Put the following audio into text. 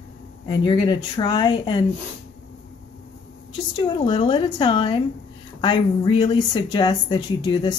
And you're going to try and just do it a little at a time. I really suggest that you do this.